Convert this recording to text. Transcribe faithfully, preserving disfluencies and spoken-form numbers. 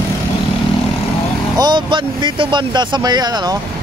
Oh, ban dito banda sa may ano, no?